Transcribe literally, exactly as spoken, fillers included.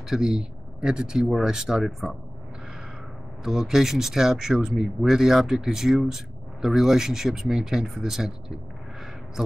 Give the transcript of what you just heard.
To the entity where I started from. The Locations tab shows me where the object is used, the relationships maintained for this entity. The